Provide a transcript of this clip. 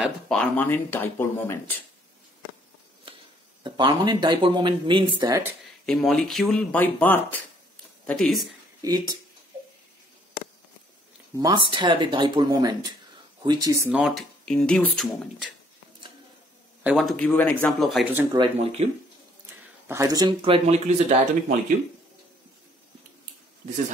Permanent dipole moment. The permanent dipole moment means that a molecule by birth, that is, it must have a dipole moment which is not induced moment. I want to give you an example of hydrogen chloride molecule. The hydrogen chloride molecule is a diatomic molecule. This is